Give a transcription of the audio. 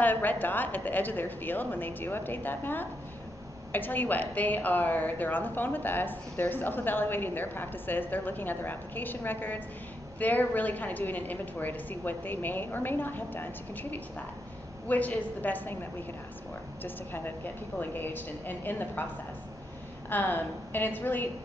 Red dot at the edge of their field when they do update that map, I tell you what, they're on the phone with us, they're self-evaluating their practices, they're looking at their application records, they're really kind of doing an inventory to see what they may or may not have done to contribute to that, which is the best thing that we could ask for, just to kind of get people engaged and in the process. And it's really,